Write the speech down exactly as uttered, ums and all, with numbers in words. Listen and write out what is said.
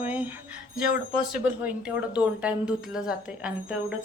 जेवढं पॉसिबल होईल तेवढं दोन टाईम धुतलं जाते आणि तेवढंच.